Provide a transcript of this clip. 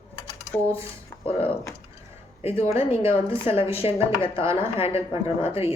Force ஒரு இதோட நீங்கள் வந்து சில விஷயங்கள் நீங்கள் தானாக ஹேண்டில் பண்ணுற மாதிரி.